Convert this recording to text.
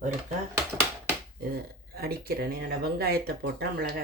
ஒருக்கா இது அடிக்கிறேன். என்னோடய வெங்காயத்தை போட்டால் மிளகாய்.